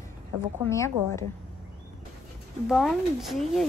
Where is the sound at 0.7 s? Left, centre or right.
Centre.